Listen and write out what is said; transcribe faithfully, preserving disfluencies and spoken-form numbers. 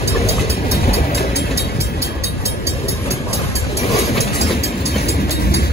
(no speech)